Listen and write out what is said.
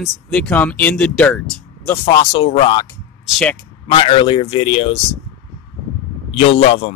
That come in the dirt, the fossil rock. Check my earlier videos. You'll love them.